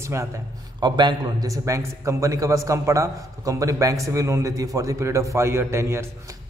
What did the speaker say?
इसमें आता है। और बैंक लोन, जैसे बैंक कंपनी के पास कम पड़ा तो कंपनी बैंक से भी लोन लेती है for the period of 5 year 10 years। तो।